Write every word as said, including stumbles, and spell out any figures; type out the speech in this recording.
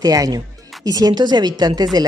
Año y cientos de habitantes de la